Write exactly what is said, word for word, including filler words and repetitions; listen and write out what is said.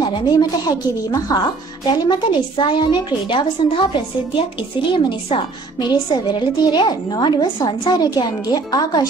නැරඹීමට හැකිවීම හා රැලි මත ලිස්සා යාමේ ක්‍රීඩාව සඳහා ප්‍රසිද්ධියක් ඉසිලීම නිසා මිරිස්ස වෙරළ තීරය නොඅඩුව සංචාරකයන්ගේ ආකර්ෂ.